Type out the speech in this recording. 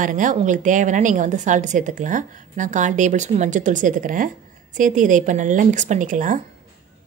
பாருங்கள், உங்களுக்கு தேவைன்னா நீங்கள் வந்து சால்ட்டு சேர்த்துக்கலாம். நான் 1/4 டேபிள் ஸ்பூன் மஞ்சத்தூள் சேர்த்துக்கிறேன். சேர்த்து இதை இப்போ நல்லா மிக்ஸ் பண்ணிக்கலாம்.